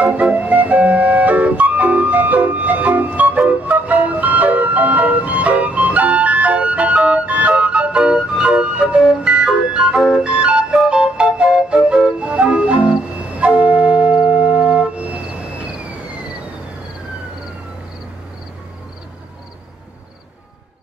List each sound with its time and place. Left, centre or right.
0.0 s music: right